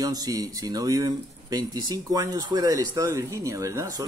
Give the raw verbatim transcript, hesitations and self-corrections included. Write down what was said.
Si, si no viven veinticinco años fuera del estado de Virginia, ¿verdad?